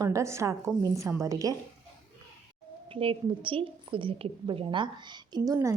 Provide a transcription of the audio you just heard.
ಸಾಕು ಮೀನು ಸಾಂಬಾರಿಗೆ. ಪ್ಲೇಟ್ ಮುಚ್ಚಿ ಕುದಿಯೋಕೆ ಇಟ್ಬಿಡೋಣ. ಇನ್ನು.